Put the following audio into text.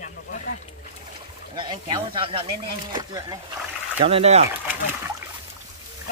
Anh kéo dọn lên đây anh dựa này. Kéo lên đây à?